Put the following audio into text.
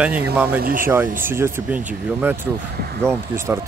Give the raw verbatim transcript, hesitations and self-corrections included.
Trening mamy dzisiaj z trzydziestu pięciu kilometrów. Gołąbki startują.